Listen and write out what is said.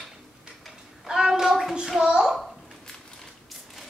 A remote control.